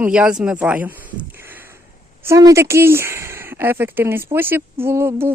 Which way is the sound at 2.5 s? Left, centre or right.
Right.